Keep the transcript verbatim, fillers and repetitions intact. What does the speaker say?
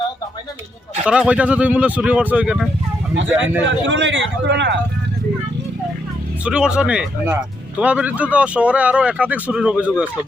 তারা কইতাছে তুমি বলে চুরি করছো ওইখানে। আমি জানি না। চুরি করছো নি? না। তোমার বিরুদ্ধে তো শহরে আরো একাধিক চুরির অভিযোগ আছে।